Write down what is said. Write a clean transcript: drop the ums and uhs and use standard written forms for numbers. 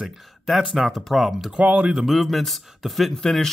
That's not the problem. The quality, the movements, the fit and finish.